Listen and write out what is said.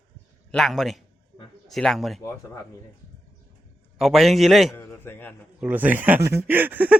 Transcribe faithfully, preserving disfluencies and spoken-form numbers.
ล่างบ่นี่ สิล่างบ่นี่ บอสภาพนี้เลย เอาไปยังจีเลย เออรถใส่งานเนาะ รู้สึกงาน